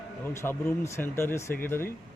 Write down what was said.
এবং সাবরুম সেন্টারের সেক্রেটারি।